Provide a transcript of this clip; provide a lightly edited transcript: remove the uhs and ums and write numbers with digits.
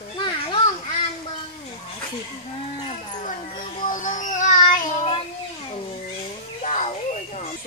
น่าลองอ่านเบิ่ง 15 บาท มันคือบ่เลย โอ้